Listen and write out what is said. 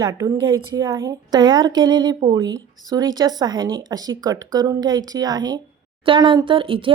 लाटून घ्यायची आहे. तयार केलेली पोळी सुरीच्या सहाय्याने अशी कट करून घ्यायची आहे. त्यानंतर इथे.